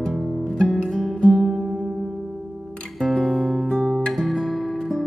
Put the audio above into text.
(no speech)